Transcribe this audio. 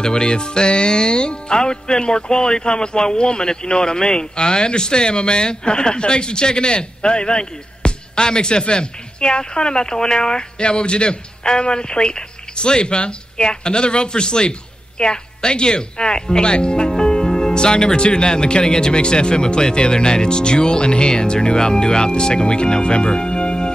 What do you think? I would spend more quality time with my woman, if you know what I mean. I understand, my man. Thanks for checking in. Hey, thank you. Hi, Mix FM. Yeah, I was calling about the 1 hour. Yeah, what would you do? I'm gonna sleep. Sleep, huh? Yeah. Another vote for sleep. Yeah. Thank you. All right. Bye-bye. Bye. Song number 2 tonight on the Cutting Edge of Mix FM. We played it the other night. It's Jewel and Hands, their new album due out the second week in November.